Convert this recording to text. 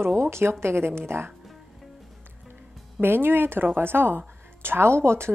로 기억되게 됩니다. 메뉴에 들어가서 좌우 버튼.